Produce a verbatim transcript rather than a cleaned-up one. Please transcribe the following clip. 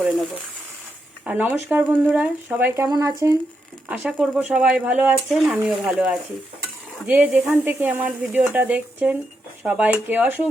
করে নেব। আর নমস্কার বন্ধুরা, সবাই কেমন আছেন? আশা করব সবাই ভালো আছেন, আমিও ভালো আছি। যে যেখান থেকে আমার ভিডিওটা দেখছেন সবাইকে অসংখ্য।